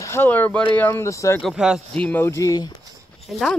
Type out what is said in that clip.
Hello everybody, I'm the Psychopath Demoji. And I'm